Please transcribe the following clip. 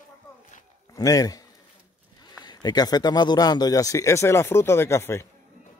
Mire, el café está madurando ya sí. Esa es la fruta de café.